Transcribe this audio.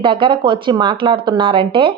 దగ్గరకు వచ్చి మాట్లాడుతున్నారంటే.